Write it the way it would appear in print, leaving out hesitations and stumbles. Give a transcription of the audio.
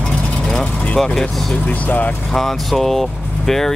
Yeah, buckets. Completely stock. Console, very